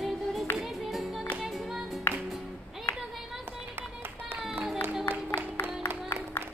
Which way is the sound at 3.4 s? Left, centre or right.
Right.